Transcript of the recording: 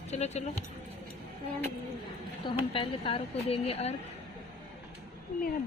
चलो चलो, तो हम पहले तारों को देंगे अर्घ। मेरा।